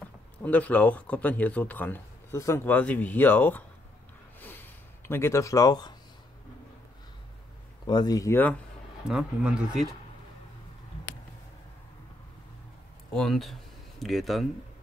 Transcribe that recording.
Und der Schlauch kommt dann hier so dran. Das ist dann quasi wie hier auch. Dann geht der Schlauch quasi hier, na, wie man so sieht, und geht dann